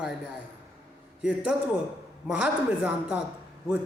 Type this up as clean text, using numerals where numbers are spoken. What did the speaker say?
राहिले आहे. हे तत्व महात्मे जाणतात व.